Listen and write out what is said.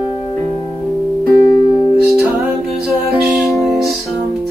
This time there's actually something.